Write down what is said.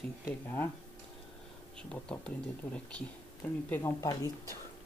Tem que pegar. Deixa eu botar o prendedor aqui, pra mim pegar um palito.